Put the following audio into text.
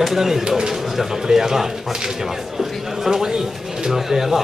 200ダメージをこちらのプレイヤーがまず受けます。その後にこちらのプレイヤーが。